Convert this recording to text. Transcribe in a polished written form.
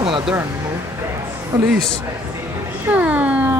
Como ela dorme, amor? Olha isso.